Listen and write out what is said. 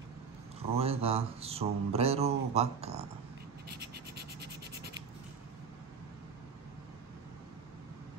Rueda, sombrero, vaca.